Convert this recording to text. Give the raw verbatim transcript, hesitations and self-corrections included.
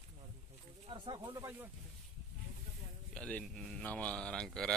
अरसा खोलो भाई। क्या नवां रंग करा।